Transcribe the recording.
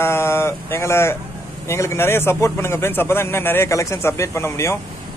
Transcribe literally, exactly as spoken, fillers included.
எங்களை எங்களுக்கு நிறைய சப்போர்ட் பண்ணுங்க ஃப்ரெண்ட்ஸ். அப்போ தான் இன்னும் நிறைய கலெக்ஷன்ஸ் அப்டேட் பண்ண முடியும்.